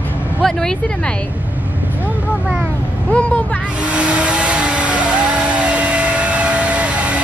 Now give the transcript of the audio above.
What noise did it make? Boom, boom, bang. Boom, boom, bang.